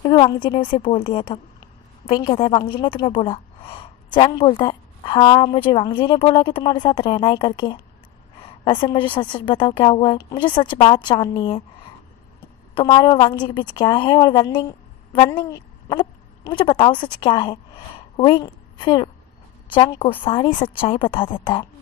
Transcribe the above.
क्योंकि वांगजी ने उसे बोल दिया था। विंग कहता है वांगजी ने तुम्हें बोला? चैंग बोलता है हाँ, मुझे वांगजी ने बोला कि तुम्हारे साथ रहना है करके। वैसे मुझे सच सच बताओ क्या हुआ है, मुझे सच बात जाननी है, तुम्हारे और वांगजी के बीच क्या है और वंदिंग मतलब मुझे बताओ सच क्या है। विंग फिर चैंग को सारी सच्चाई बता देता है।